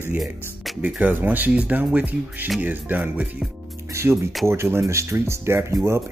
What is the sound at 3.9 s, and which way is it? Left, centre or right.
Music, right.